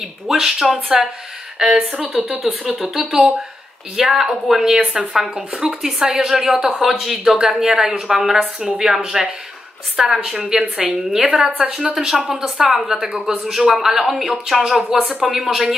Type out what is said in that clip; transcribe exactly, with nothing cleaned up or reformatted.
I błyszczące. Srutu tutu, srutu tutu. Ja ogółem nie jestem fanką Fructisa, jeżeli o to chodzi. Do Garniera już Wam raz mówiłam, że staram się więcej nie wracać. No ten szampon dostałam, dlatego go zużyłam, ale on mi obciążał włosy, pomimo że nie